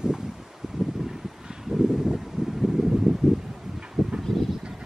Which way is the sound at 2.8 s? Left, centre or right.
Centre.